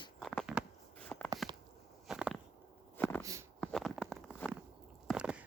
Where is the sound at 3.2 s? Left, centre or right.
Centre.